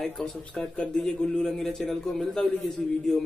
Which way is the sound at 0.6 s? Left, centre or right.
Centre.